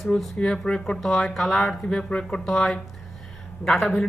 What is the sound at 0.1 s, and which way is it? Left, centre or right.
Speech, left.